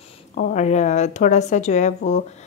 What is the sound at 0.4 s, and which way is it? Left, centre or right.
A woman's voice, left.